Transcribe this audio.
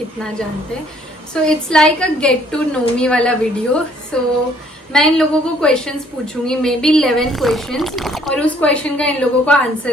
कितना जानते हैं। So it's like a get to know me वाला वीडियो। सो मैं इन लोगों को क्वेश्चंस पूछूंगी, may be 11 questions, और उस क्वेश्चन का इन लोगों को आंसर।